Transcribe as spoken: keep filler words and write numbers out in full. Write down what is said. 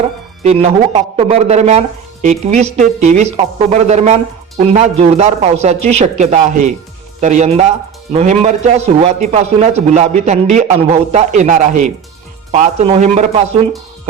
ते नऊ ऑक्टोबर दरम्यान, एकवीस ते तेवीस ऑक्टोबर दरम्यान पुन्हा जोरदार पावसाची शक्यता आहे. तर यंदा नोव्हेंबरच्या सुरुवातीपासूनच गुलाबी थंडी अनुभवता येणार आहे. पाच नोव्हेंबरपासून.